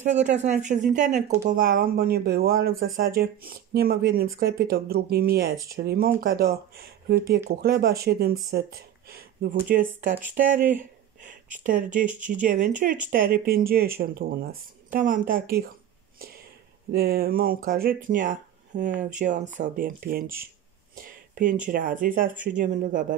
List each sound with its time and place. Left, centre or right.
0.0 s speech: right
10.8 s a sound: right
11.6 s speech: right
16.9 s speech: right
21.0 s a sound: right
21.6 s speech: right